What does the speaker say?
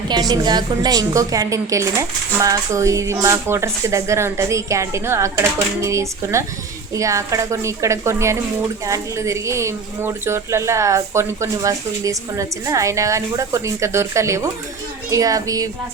Canteen కాకుండా ఇంకో క్యాంటీన్కి వెళ్ళిన. మాకు ఇది మా క్వార్టర్స్కి దగ్గర ఉంటుంది ఈ క్యాంటీన్. అక్కడ కొన్ని తీసుకున్న. ఇక అక్కడ కొన్ని ఇక్కడ కొన్ని అని మూడు క్యాంటీన్లు తిరిగి మూడు చోట్లల్లో కొన్ని కొన్ని వస్తువులు తీసుకొని వచ్చిన. అయినా కానీ కూడా కొన్ని ఇంకా దొరకలేవు. ఇక అవి.